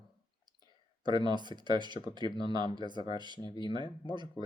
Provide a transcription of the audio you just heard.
приносить те, що потрібно нам для завершення війни. Може, колись.